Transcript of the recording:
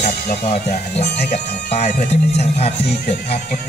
ครับแล้วก็จะหันหลังให้กับทางป้ายเพื่อจะเป็นช่างภาพที่เกิดภาพงด